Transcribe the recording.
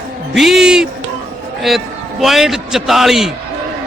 20.44।